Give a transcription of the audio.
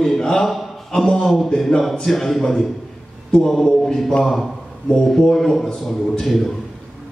In ah amaute na ciah ahih manin tua mopipa mopawi vawhna sungah lut thei lo hi.